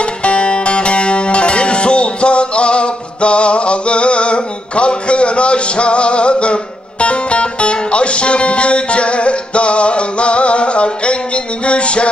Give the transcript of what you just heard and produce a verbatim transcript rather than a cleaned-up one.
Bir Sultan Abdalım, kalkın aşalım. Aşıp yüce dağlar, engin düşer.